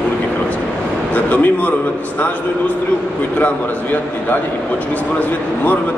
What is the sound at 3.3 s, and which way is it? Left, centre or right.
A man's voice, left.